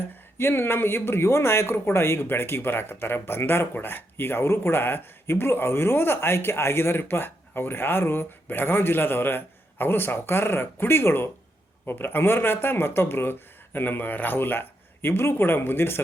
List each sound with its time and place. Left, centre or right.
0.3 s speech: left